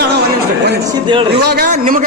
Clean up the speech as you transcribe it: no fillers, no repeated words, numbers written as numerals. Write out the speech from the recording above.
ಇವಾಗ ನಿಮ್ಗೆ.